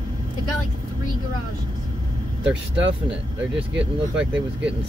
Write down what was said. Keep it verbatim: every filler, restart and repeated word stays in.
They've got like three garages. They're stuffing it. They're just getting, look like they was getting